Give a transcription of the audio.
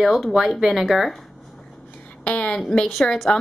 White vinegar, and make sure it's